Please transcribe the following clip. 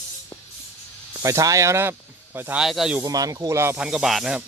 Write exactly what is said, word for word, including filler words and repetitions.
ไฟท้ายเอานะครับไฟท้ายก็อยู่ประมาณคู่ละพันกว่าบาทนะครับ